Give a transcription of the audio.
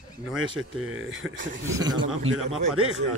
No es de la más pareja.